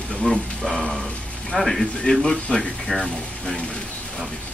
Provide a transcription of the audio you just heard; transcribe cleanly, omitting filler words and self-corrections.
The little, kind of, it looks like a caramel thing, but it's obviously.